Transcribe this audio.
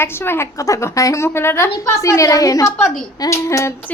একসময় এক কথা কয় মহিলাটা চিনে রেখে না। পাপ্পা দি।